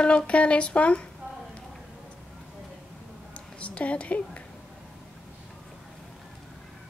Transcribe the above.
Look at this one. Static.